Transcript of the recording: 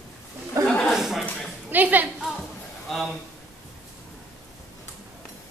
Nathan.